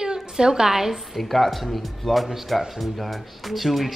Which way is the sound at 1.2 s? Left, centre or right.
Centre.